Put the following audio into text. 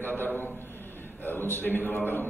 կատարվում, ոնց Լեմինովագախում։